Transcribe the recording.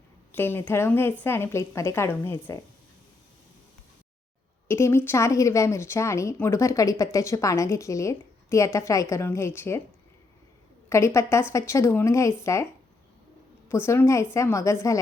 तेल निथळवून घ्यायचं आणि प्लेटमध्ये काढून घ्यायचं आहे. इथे मी 4 हिरव्या मिरच्या आणि मुठभर कढीपत्त्याची पानं घेतलेली आहेत, ती आता फ्राय करून घ्यायची आहेत. कढीपत्ता स्वच्छ धुवून घ्यायचा आहे, पुसून घ्यायचा आहे, मगच घालायचं.